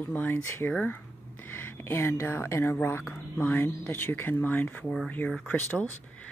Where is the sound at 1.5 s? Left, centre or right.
Left.